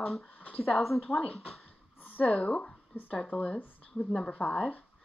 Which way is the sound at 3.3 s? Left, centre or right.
Left.